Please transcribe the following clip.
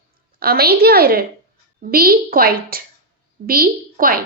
அமைதியாயிரு. Be quiet. Be quiet.